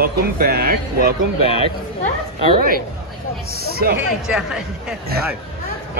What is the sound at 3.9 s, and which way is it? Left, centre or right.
Speech, centre.